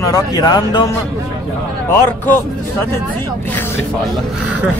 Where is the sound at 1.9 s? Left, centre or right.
Centre.